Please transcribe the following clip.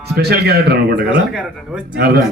Special character అనుకుంటా కదా. అర్థం.